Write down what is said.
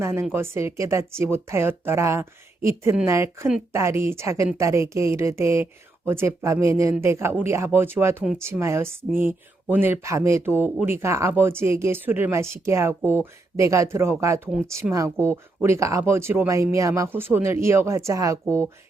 하는 것을 깨닫지 못하였더라. 이튿날 큰 딸이 작은 딸에게 이르되 어젯밤에는 내가 우리 아버지와 동침하였으니 오늘 밤에도 우리가 아버지에게 술을 마시게 하고 내가 들어가 동침하고 우리가 아버지로 말미암아 후손을 이어가자 하고.